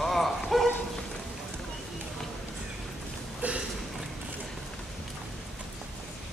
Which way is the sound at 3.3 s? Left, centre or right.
Right.